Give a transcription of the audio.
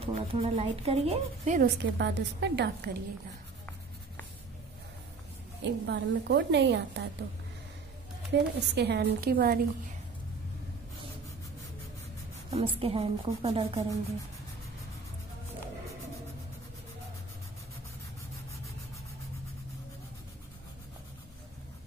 थोड़ा थोड़ा लाइट करिए, फिर उसके बाद उस पर डार्क करिएगा। एक बार में कोड नहीं आता है तो। फिर इसके हैंड की बारी, हम इसके हैंड को कलर करेंगे।